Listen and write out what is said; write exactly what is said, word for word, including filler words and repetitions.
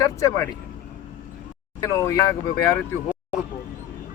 ಚರ್ಚೆ ಮಾಡಿ, ಏನು ಏನಾಗಬೇಕು, ಯಾವ ರೀತಿ ಹೋಗಬೇಕು.